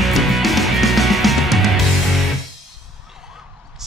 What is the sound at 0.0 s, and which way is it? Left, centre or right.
Music, centre.